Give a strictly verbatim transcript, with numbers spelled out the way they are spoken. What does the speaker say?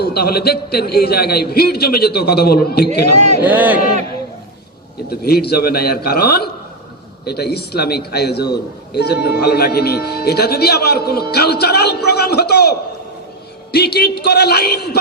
তাহলে দেখতেন এই জায়গায় ভিড় জমে যেত। কথা বলুন ঠিক কিনা? কিন্তু ভিড় জমে নাই, আর কারণ এটা ইসলামিক আয়োজন, এজন্য ভালো লাগেনি। এটা যদি আবার কোন কালচারাল প্রোগ্রাম হতো, টিকিট করে লাইন।